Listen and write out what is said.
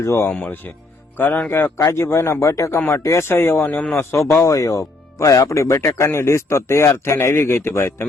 જોવા મળશે, કારણ કે કાજીભાઈના બટેકામાં ટેસ્ટ એવો અને એમનો સ્વભાવ એવો. ભાઈ, આપણી બટેકાની ડીશ તો તૈયાર થઈને આવી ગઈ હતી ભાઈ. તમે.